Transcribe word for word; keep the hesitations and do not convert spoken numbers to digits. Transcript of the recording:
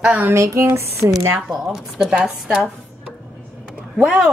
Um, making Snapple. It's the best stuff. Wow.